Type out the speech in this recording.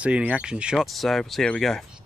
See any action shots, so we'll see how we go.